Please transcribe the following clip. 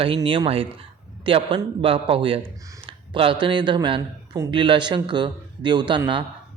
काही नियम आहेत, ते आपण पाहूयात. प्रार्थनेदरम्यान फुंकलेला शंख देवतांना.